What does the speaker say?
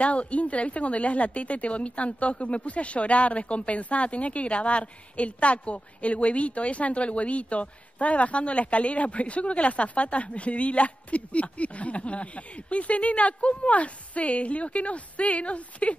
Íntegra, ¿viste cuando le das la teta y te vomitan todos? Me puse a llorar, descompensada, tenía que grabar el taco, el huevito, ella entró el huevito, estaba bajando la escalera, porque yo creo que a la azafata me le di lástima. Me dice, nena, ¿cómo haces? Le digo, es que no sé, no sé.